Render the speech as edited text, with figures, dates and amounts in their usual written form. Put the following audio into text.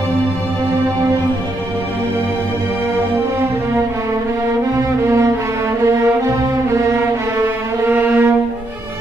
(no speech)